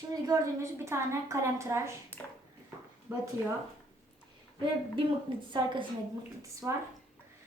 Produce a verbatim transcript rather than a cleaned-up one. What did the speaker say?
Şimdi gördüğünüz bir tane kalem tıraş batıyor. Ve bir mıknatıs, arkasında bir mıknatıs var.